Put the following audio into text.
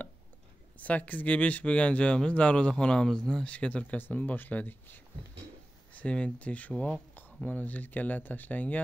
8 ga 5 bo'lgan joyimiz darvozaxonamizni shkaturkasini boshladik. Sementli shuvoq, mana jilkalar tashlangan.